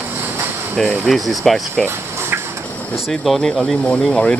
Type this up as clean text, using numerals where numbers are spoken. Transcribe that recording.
Okay, this is bicycle. You see Donny early morning already.